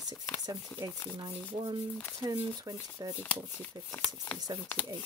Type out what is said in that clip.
60, 70, 80, 91, 10, 20, 30, 40, 50, 60, 70,